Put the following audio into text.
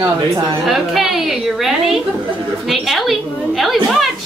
All the time. Okay, are you ready? Hey, Ellie, Ellie, watch.